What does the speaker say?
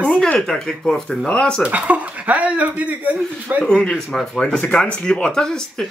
Onkel, der kriegt wohl auf die Nase. Hallo, bitte ganz entspannt. Der Onkel ist mein Freund, das ist ein ganz lieber. Oh, das ist.